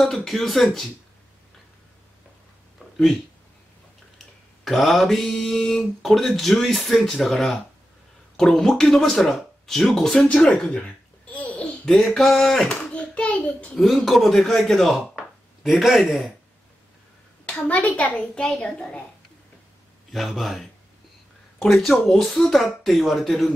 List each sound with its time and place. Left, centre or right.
0.0 s speech: centre
4.6 s speech: centre
10.2 s a sound: centre
11.9 s speech: centre
12.9 s a child's voice: left
13.7 s speech: centre
17.5 s a child's voice: left
20.1 s speech: centre